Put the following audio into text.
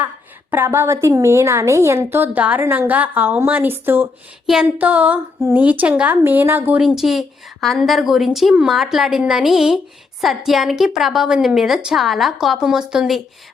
ప్రభావతి మీనాని ఎంతో దారుణంగా అవమానిస్తూ ఎంతో నీచంగా మీనా గురించి అందరి గురించి మాట్లాడిందని సత్యానికి ప్రభావతి మీద చాలా కోపం వస్తుంది.